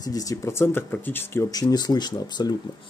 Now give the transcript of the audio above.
60% практически вообще не слышно абсолютно.